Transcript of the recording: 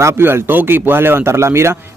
Rápido al toque y puedas levantar la mira.